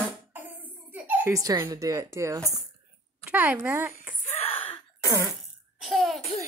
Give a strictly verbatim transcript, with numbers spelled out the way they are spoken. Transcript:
He's trying to do it too. Try, Max.